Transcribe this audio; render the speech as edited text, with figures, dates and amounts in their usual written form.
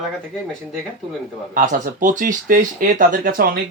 এলাকা থেকে মেশিন দেখে তুলে নিতে পারবে। আচ্ছা আচ্ছা, 25-23 এ তাদের কাছে অনেক।